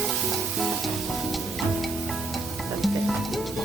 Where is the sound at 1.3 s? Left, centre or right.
Centre.